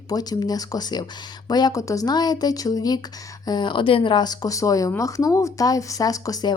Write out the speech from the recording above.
Потім не скосив. Бо, як ото знаєте, чоловік один раз косою махнув та й все скосив.